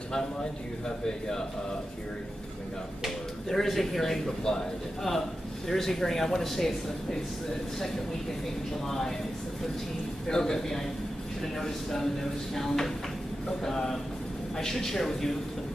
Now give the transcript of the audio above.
Timeline, do you have a hearing coming up or? There is a hearing. You've applied and There is a hearing. I want to say it's the second week, I think, in July. It's the 13th. Bear with me, I should have noticed it on the notice calendar. Okay. I should share with you the